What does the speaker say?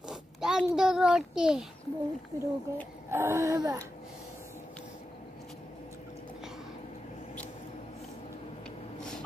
तंदूर रोटी। बहुत फिर हो गए।